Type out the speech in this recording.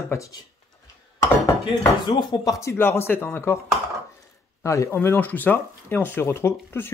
Sympathique. Ok, les os font partie de la recette, hein, d'accord? Allez, on mélange tout ça et on se retrouve tout de suite.